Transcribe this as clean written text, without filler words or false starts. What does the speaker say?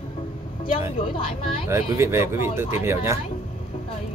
Chân duỗi thoải mái. Đấy, quý vị về quý vị tự tìm hiểu nhá. Rồi.